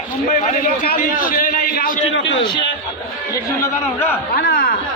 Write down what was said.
मुंबईमध्ये लोक नाही, गावची लोक. एक जूनला जाणार का? हा ना.